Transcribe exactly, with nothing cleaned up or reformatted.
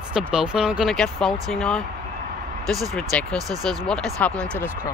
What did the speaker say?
The both of them gonna get faulty now? This is ridiculous. This is what is happening to this cross.